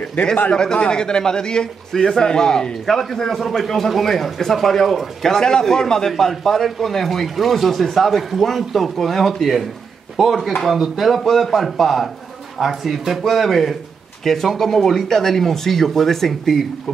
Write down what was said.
De palpar. Esta tiene que tener más de 10. Sí, esa. Wow. Cada 15 días nosotros palpamos esa coneja, esa pare ahora. Esa es la forma de palpar el conejo. Incluso se sabe cuántos conejos tiene. Porque cuando usted la puede palpar, así usted puede ver que son como bolitas de limoncillo, puede sentir.